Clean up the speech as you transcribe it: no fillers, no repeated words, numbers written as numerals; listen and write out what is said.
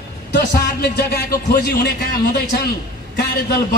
त्यो सार्वजनिक जग्गाको खोजी हुने काम हुँदैछन्। कार्यदल।